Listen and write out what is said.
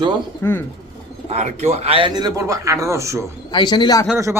আর কেউ আয়া নিলে পড়বে 1800। আইসা নিলে 1800।